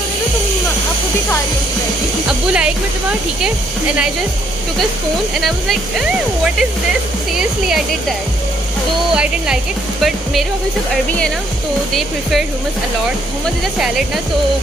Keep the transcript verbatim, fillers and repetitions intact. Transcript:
तो तुम अब भी खा रही हो। अब्बू लाइक मर्तबा, ठीक है, and I just took a spoon and I was like, "What is this?" Seriously, I did that. तो I didn't like it, but मेरे ऑफिस सब अरबी है ना, तो they prefer hummus a lot. Hummus is a salad ना, तो।